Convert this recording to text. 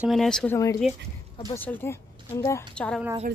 तो मैंने इसको समेट दिया। अब बस चलते हैं अंदर, चारा बना कर।